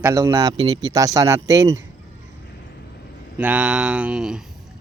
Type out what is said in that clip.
Talong na pinipitasan natin ng.